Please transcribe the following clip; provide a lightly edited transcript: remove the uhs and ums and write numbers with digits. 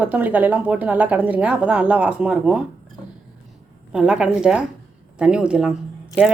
கொத்தமல்லி தலையெல்லாம் போட்டு நல்லா கடைஞ்சிருங்க. அப்போ தான் நல்லா வாசமாக இருக்கும். நல்லா கடைஞ்சிட்டேன். தண்ணி ஊற்றிடலாம். தேவையான.